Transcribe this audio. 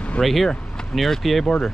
Right here, New York PA border.